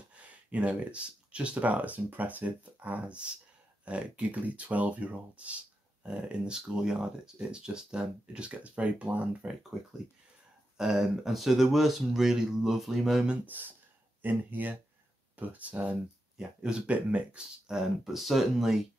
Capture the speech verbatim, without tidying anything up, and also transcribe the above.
You know, it's just about as impressive as uh, giggly twelve-year-olds uh, in the schoolyard. It's, it's just um, it just gets very bland very quickly. Um, and so there were some really lovely moments in here, but um, yeah, it was a bit mixed. Um, but certainly